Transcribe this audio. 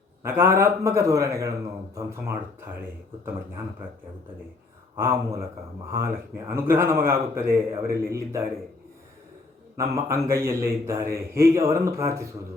ನಕಾರಾತ್ಮಕ ಧೋರಣೆಗಳನ್ನು ಧ್ವಂಸ ಮಾಡುತ್ತಾಳೆ. ಉತ್ತಮ ಜ್ಞಾನ ಪ್ರಾಪ್ತಿಯಾಗುತ್ತದೆ. ಆ ಮೂಲಕ ಮಹಾಲಕ್ಷ್ಮಿಯ ಅನುಗ್ರಹ ನಮಗಾಗುತ್ತದೆ. ಅವರಲ್ಲಿ ಎಲ್ಲಿದ್ದಾರೆ? ನಮ್ಮ ಅಂಗೈಯಲ್ಲೇ ಇದ್ದಾರೆ. ಹೇಗೆ ಅವರನ್ನು ಪ್ರಾರ್ಥಿಸುವುದು?